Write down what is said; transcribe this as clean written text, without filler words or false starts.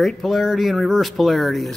Straight polarity and reverse polarity is